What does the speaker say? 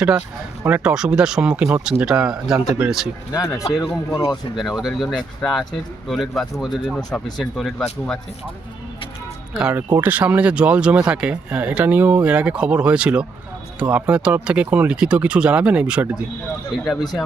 সেটা অনেকটা অসুবিধার সম্মুখীন হচ্ছেন, যেটা জানতে পেরেছি। না না, সেরকম কোনো অসুবিধা নেই। ওদের জন্য এক্সট্রা আছে টয়লেট বাথরুম, ওদের জন্য sufficient toilet bathroom আছে। আর কোর্টের সামনে যে জল জমে থাকে, এটা নিয়েও এর আগে খবর হয়েছিল। তো আপনাদের তরফ থেকে কোনো লিখিত কিছু জানাবেন এই বিষয়টিতে? এটা বিষয়ে।